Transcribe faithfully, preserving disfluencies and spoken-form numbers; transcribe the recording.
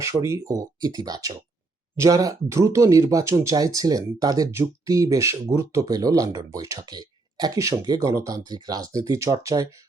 সরাসরি ও ইতিবাচক। যারা দ্রুত নির্বাচন চাইছিলেন, তাদের যুক্তি বেশ গুরুত্ব পেল লন্ডন বৈঠকে। একই সঙ্গে গণতান্ত্রিক রাজনীতি চর্চায়।